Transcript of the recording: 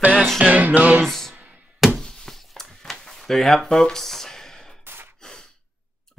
Professionals. There you have it, folks.